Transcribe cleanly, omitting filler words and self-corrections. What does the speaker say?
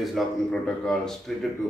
Locking protocol, strict to.